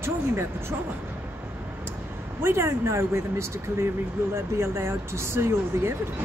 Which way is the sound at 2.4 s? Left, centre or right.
Right.